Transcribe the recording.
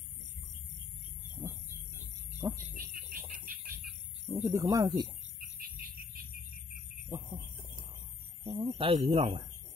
มันจะดึงเข้ามาสิ โอ้โห ตายสิพี่น้องว่ะ